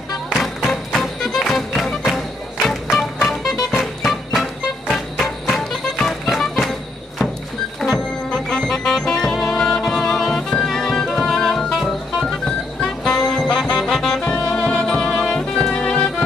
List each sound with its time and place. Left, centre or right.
0.3 s music: centre
7.8 s music: centre